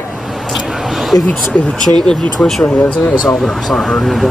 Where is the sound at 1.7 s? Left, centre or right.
Centre.